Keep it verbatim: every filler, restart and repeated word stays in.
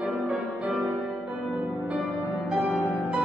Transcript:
(no speech)